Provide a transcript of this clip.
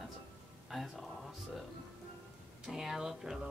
That's awesome. Yeah, I loved her.